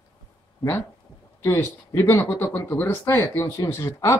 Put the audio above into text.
Да? То есть ребенок вот так он вырастает, и он все время слышит: а.